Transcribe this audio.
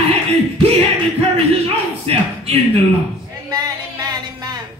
He had to encourage his own self in the Lord. Amen, amen, amen.